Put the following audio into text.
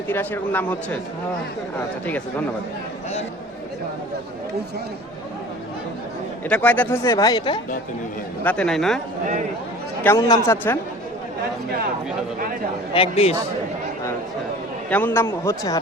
83 এরকম দাম হচ্ছে। আচ্ছা ঠিক আছে, ধন্যবাদ। এটা কয় দাঁত হয়েছে ভাই? এটা দাঁতে নাই না? কেমন দাম চাচ্ছেন? 1.20। আচ্ছা, কেমন দাম হচ্ছে?